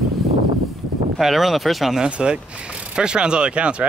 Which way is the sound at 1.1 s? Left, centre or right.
Centre.